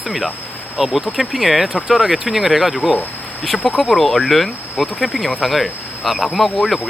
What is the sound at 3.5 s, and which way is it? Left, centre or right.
Speech, left.